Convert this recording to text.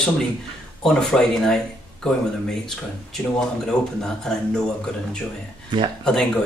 Somebody on a Friday night going with their mates going, do you know what, I'm going to open that and I know I'm going to enjoy it. Yeah. And then going,